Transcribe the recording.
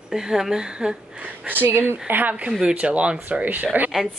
She can have kombucha, long story short. And